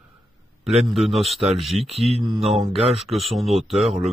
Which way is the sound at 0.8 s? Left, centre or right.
Centre.